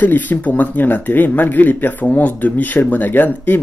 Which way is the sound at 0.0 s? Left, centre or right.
Left.